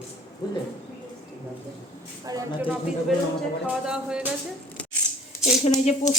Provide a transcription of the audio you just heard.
বুঝলে? আর একজন অফিস বেরোচ্ছে, খাওয়া দাওয়া হয়ে গেছে। এইখানে যে।